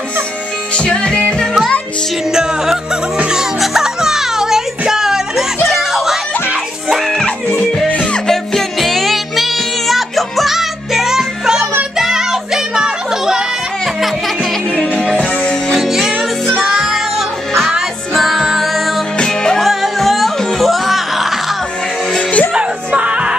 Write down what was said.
But you know, I'm always gonna do what they say. If you need me, I'll come right there from 1,000 miles away. When you smile, I smile. You smile.